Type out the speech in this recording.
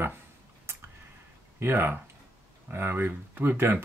Yeah, we've done.